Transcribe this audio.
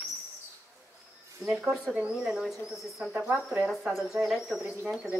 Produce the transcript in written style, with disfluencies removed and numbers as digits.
Nel corso del 1964 era stato già eletto presidente del